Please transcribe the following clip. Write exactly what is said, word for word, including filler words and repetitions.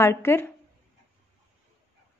Marker.